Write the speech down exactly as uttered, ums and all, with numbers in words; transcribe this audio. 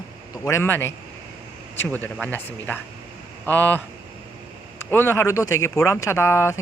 또 오랜만에 친구들을 만났습니다. 어, 오늘 하루도 되게 보람차다.